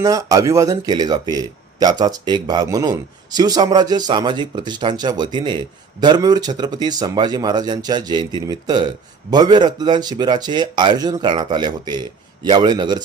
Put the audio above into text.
अभिवादन केले जाते. त्याचाच एक भाग म्हणून शिवसाम्राज्य सामाजिक प्रतिष्ठानच्या वतीने धर्मवीर छत्रपती संभाजी महाराज यांच्या जयंतीनिमित्त भव्य रक्तदान शिबिराचे आयोजन करण्यात आले होते. यावेळी नगर